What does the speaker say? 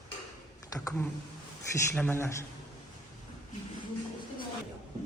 Bir takım fişlemeler.